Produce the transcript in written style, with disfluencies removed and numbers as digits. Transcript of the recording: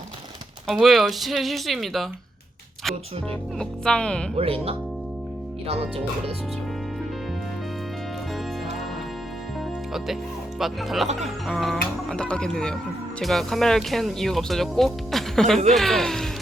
아, 뭐예요? 실수입니다. 이거 줄도 있고. 먹장. 원래 있나? 일 안 한 지 오래돼서 잘 모르겠다. 어때? 맛 달라? 아, 안타깝게 되네요. 제가 카메라를 켠 이유가 없어졌고. 아니, 왜 없어?